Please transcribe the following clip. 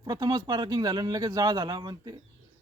प्रथमच पार्किंग झालं आणि लगेच जाळ झाला, पण ते.